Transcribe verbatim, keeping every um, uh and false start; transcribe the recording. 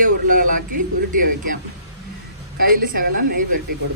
ഉരുളകളാക്കി ഉരുട്ടി വയ്ക്കാം. കയ്യിൽ ശകലം നെയ്യ് പുരട്ടി കൊടുക്കാം.